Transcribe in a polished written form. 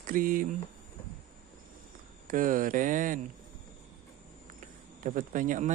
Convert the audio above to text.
Krim. Keren. Dapat banyak.